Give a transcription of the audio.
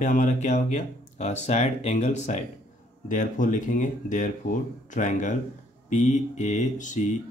हमारा क्या हो गया, side angle side, therefore लिखेंगे, therefore triangle PAC।